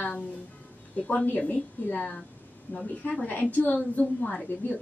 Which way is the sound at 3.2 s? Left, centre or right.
Left.